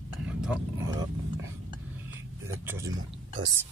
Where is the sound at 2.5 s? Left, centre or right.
Centre.